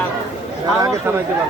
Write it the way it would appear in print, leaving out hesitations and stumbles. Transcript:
এর আগে থামাইতে পারবো।